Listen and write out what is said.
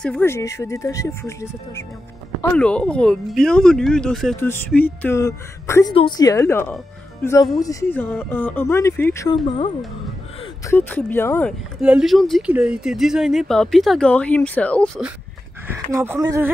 C'est vrai, j'ai les cheveux détachés, faut que je les attache, merde. Alors, bienvenue dans cette suite présidentielle. Nous avons ici un magnifique chemin. Très très bien. La légende dit qu'il a été designé par Pythagore himself. Non, premier degré.